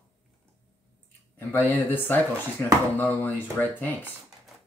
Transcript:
And by the end of this cycle, she's going to fill another one of these red tanks.